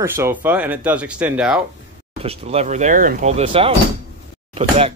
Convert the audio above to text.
Sofa, and it does extend out. Push the lever there and pull this out. Put that